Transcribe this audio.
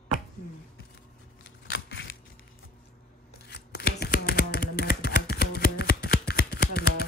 What's going on in the month of October for love?